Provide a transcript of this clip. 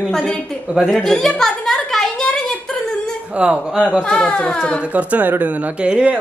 18. 18. ഇല്ല, 16 കഴിഞ്ഞാലും എത്ര നിന്ന്? ആ, കുറച്ച് കുറച്ച് കുറച്ച് കുറച്ച് കുറച്ച് നേരം കൂടി നിന്നു. Okay, anyway.